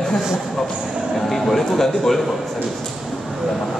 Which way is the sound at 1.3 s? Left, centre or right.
Centre.